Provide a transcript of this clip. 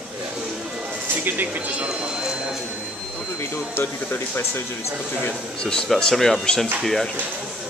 You can take pictures, not a problem. Total we do 30 to 35 surgeries put together. So it's about 75% pediatric?